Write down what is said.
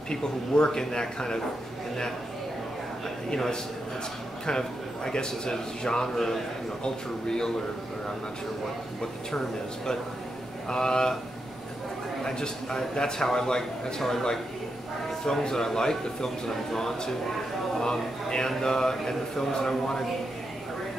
People who work in that kind of, you know, it's kind of, I guess it's a genre of, you know, ultra real, or I'm not sure what the term is, but that's how I like the films that I like, the films that I'm drawn to, and the films that I want to.